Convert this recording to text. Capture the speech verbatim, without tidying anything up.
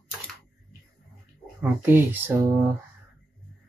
Okay, so.